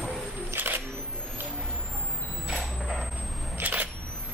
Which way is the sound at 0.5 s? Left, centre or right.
Right.